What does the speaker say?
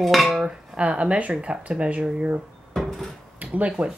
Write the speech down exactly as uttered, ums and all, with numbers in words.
Or uh, a measuring cup to measure your liquid.